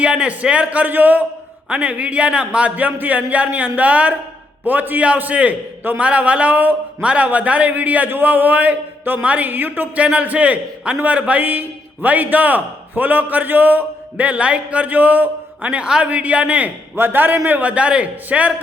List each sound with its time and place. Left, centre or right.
0.0 s a man's voice: centre